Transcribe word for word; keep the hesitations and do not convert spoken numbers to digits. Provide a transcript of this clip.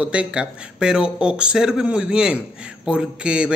Discoteca, pero observe muy bien, porque